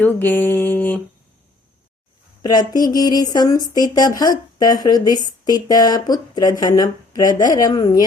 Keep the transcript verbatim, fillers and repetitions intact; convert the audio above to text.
युगे. प्रतिगिरिसंस्थितभक्तहृदि स्थित पुत्रधनप्रदरम्य.